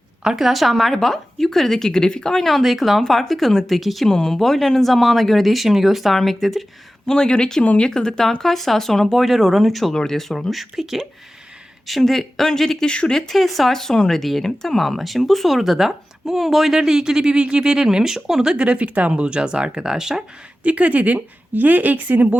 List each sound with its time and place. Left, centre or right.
0.3 s speech: centre
4.1 s speech: centre
7.1 s speech: centre
12.9 s speech: centre
13.1 s speech: centre
18.5 s speech: right
20.7 s speech: right